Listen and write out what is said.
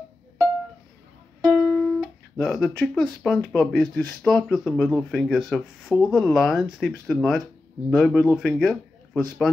Now, the trick with SpongeBob is to start with the middle finger. So for The Lion Sleeps Tonight, no middle finger. For